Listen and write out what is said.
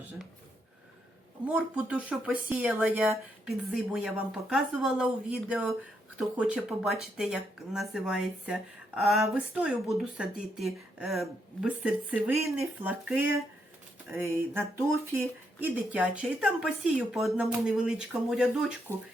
Моркву ту, що посіяла я під зиму, я вам показувала у відео, хто хоче побачити, як називається. А весною буду садити без серцевини, флаке, на тофі і дитяче. І там посію по одному невеличкому рядочку.